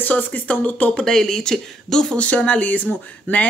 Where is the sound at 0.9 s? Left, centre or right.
Centre.